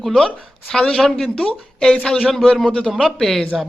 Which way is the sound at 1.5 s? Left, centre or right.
Centre.